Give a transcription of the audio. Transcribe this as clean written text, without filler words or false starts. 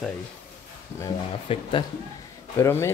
Ahí me va a afectar. Pero miren.